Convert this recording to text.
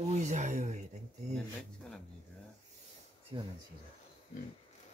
Ui giời ơi, đánh thế. Lên đấy chưa làm gì được. Chưa làm gì được. Ừ.